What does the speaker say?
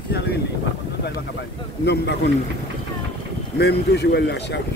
Ki jan l rele? Ou pa konn non l, li pa ka pale. Non, m pa konn non l. Men m toujou wè l la chak.